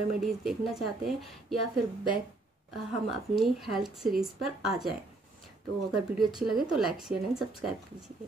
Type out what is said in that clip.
Remedies देखना चाहते हैं या फिर बैक हम अपनी हेल्थ सीरीज़ पर आ जाएं। तो अगर वीडियो अच्छी लगे तो like, share and subscribe कीजिए।